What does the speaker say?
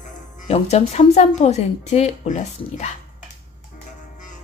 0.33% 올랐습니다.